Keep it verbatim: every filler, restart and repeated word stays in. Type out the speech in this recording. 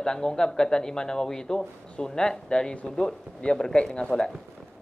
Tanggungkan perkataan Imam Nawawi itu sunat dari sudut dia berkait dengan solat.